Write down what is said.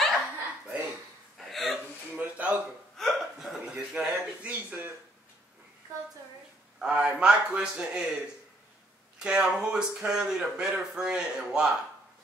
Hey, I can't do too much talking. We just gonna have to see, sir. Go, Tori. Alright, my question is, Cam, who is currently the better friend and why?